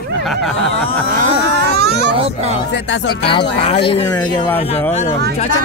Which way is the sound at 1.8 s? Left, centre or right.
Right.